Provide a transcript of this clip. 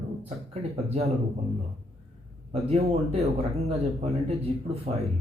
చక్కటి పద్యాల రూపంలో. పద్యము అంటే ఒక రకంగా చెప్పాలంటే జిప్పుడు ఫాయిల్.